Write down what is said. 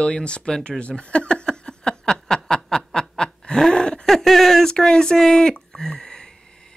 Billion splinters. It's crazy.